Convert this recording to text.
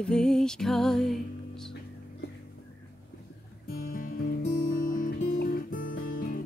Ewigkeit.